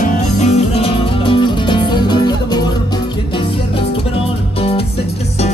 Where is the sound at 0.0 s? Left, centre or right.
Left.